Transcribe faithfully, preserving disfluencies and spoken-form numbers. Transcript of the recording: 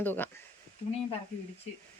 തൂക്കാം. തുണിയും പറക്കി വിരിച്ച്.